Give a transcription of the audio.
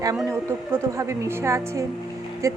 এমনই ওতপ্রোতভাবে মিশে আছেন যে।